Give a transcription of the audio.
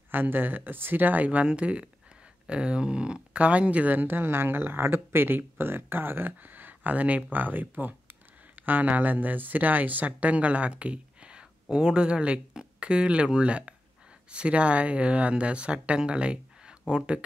அந்த சிராய் வந்து காய்ஞ்சதென்றால் நாங்கள் அடுப்பெரிப்பதற்காக அதனை பாவிப்போம். ஆனால் அந்த சிராய் சட்டங்களாக்கி ஓடுகளை கீழே உள்ள சிராய் அந்த சட்டங்களை ஓட்டு.